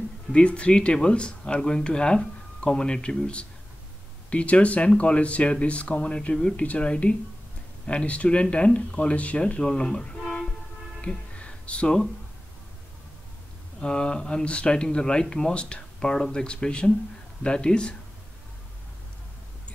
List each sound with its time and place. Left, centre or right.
0.3 s speech: centre
11.0 s music: centre
13.7 s speech: centre